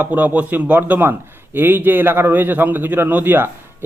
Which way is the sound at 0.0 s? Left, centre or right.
Right.